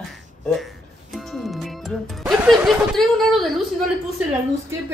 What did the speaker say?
¡Qué pendejo! Traigo un aro de luz y no le puse la luz. ¡Qué